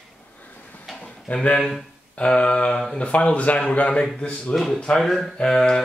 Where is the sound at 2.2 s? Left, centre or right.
Left.